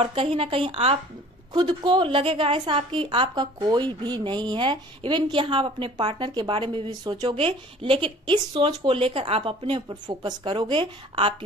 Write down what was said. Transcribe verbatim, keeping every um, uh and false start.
और कहीं ना कहीं आप खुद को लगेगा ऐसा आपकी आपका कोई भी नहीं है। इवन कि यहाँ आप अपने पार्टनर के बारे में भी सोचोगे, लेकिन इस सोच को लेकर आप अपने ऊपर फोकस करोगे। आपकी।